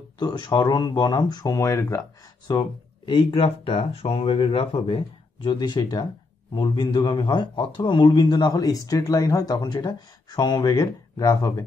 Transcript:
সরণ বনাম সময়ের গ্রাফ। সো এই গ্রাফটা সমবেগের গ্রাফ হবে যদি সেটা মূলবিন্দুগামী হয়, অথবা মূলবিন্দু না হলে স্ট্রেট লাইন হয়, তখন সেটা সমবেগের গ্রাফ হবে।